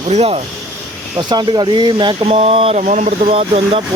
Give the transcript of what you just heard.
புரியுதா? பஸ் ஸ்டாண்டுக்கு அப்படியே மேக்கமாக ரமணபுரத்தை பார்த்து வந்தால்.